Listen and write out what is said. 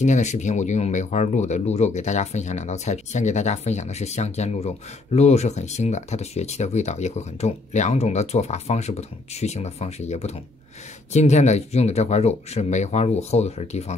今天的视频我就用梅花鹿的鹿肉给大家分享两道菜品。先给大家分享的是香煎鹿肉，鹿肉是很腥的，它的血气的味道也会很重。两种的做法方式不同，去腥的方式也不同。今天呢用的这块肉是梅花鹿后腿地方。